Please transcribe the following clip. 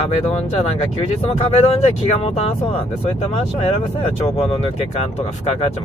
壁ドンじゃなんか休日も壁ドンじゃ気が持たなそうなんで、そういったマンションを選ぶ際は眺望の抜け感とか付加価値も。